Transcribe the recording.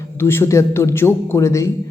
273 যোগ করে দেই।